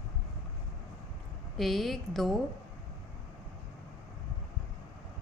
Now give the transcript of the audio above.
1 2।